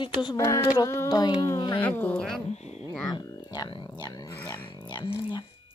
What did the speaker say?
져서 멍들었다잉, 이거. 냠냠냠냠냠.